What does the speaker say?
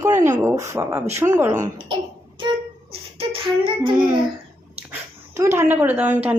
করে নেবো। উফ বাবা, ভীষণ গরম। একটু একটু ঠান্ডা। তুমি ঠান্ডা করে দাও, আমি ঠান্ডা।